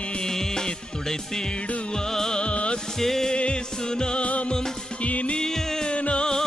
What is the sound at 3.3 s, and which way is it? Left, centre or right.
Music, left.